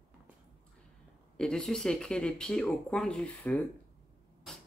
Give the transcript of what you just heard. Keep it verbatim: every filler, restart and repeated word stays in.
Et dessus, c'est écrit les pieds au coin du feu.